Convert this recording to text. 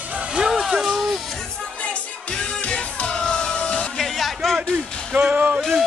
YouTube! KID! KID!